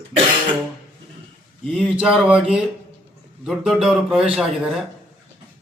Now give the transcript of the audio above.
ನಾವು ಈ ವಿಚಾರವಾಗಿ ದೊಡ್ಡ ದೊಡ್ಡವರು ಪ್ರವೇಶ ಆಗಿದ್ದಾರೆ.